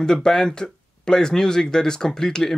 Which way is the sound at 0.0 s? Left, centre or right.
Centre.